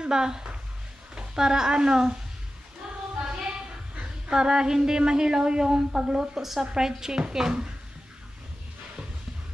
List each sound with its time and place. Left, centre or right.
0.0 s a woman's voice: centre
3.3 s a woman's voice: right